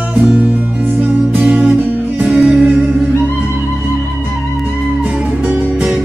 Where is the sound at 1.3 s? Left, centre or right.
Right.